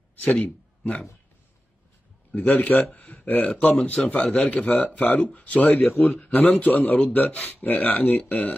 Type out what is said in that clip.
سليم. نعم. لذلك قام الإنسان فعل ذلك ففعلوا. سهيل يقول هممت أن أرد يعني.